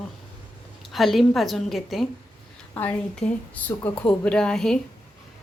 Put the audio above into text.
हलीम भाजून घेते आणि इथे सुकं खोबरं आहे.